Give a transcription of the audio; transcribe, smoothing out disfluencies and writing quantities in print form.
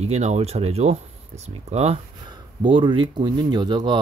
이게 나올 차례죠. 됐습니까? 뭐를 입고 있는 여자가.